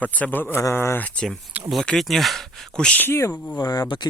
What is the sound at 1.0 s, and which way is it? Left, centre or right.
Speech, centre.